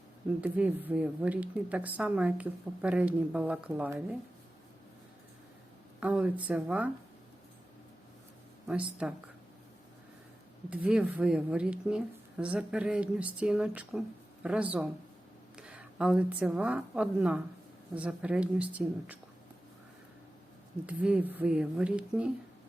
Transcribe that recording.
Дві виворітні, так само, як і в попередній балаклаві, а лицева ось так. Дві виворітні за передню стіночку разом, а лицева одна за передню стіночку. Дві виворітні.